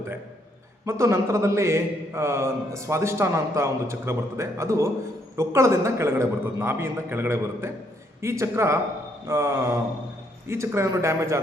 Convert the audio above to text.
ಮತ್ತು ನಂತರದಲ್ಲಿ ಸ್ವಾಧಿಷ್ಠಾನ ಅಂತ ಒಂದು ಚಕ್ರ ಬರ್ತದೆ. ಅದು ಹೊಕ್ಕಳದಿಂದ ಕೆಳಗಡೆ ಬರ್ತದೆ, ನಾಭಿಯಿಂದ ಕೆಳಗಡೆ ಬರುತ್ತೆ. ಈ ಚಕ್ರ ಏನಾದ್ರು ಡ್ಯಾಮೇಜ್.